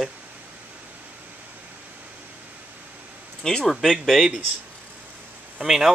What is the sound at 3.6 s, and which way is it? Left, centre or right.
Speech, centre.